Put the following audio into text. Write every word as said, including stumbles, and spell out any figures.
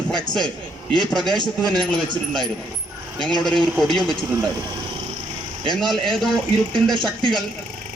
Flex ഈ പ്രദേശത്ത് തന്നെ ഞങ്ങൾ വെച്ചിട്ടുണ്ടായിരുന്നു. ഞങ്ങളുടെ ഒരു കൊടിയും വെച്ചിട്ടുണ്ടായിരുന്നു. എന്നാൽ ഏതോ ഇരുട്ടിന്റെ ശക്തികൾ.